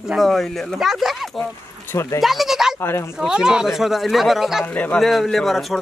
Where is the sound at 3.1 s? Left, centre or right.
Centre.